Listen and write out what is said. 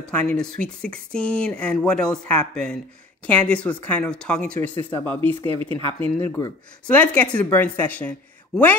Planning the Sweet 16, and what else happened? Candiace was kind of talking to her sister about basically everything happening in the group. So let's get to the burn session. When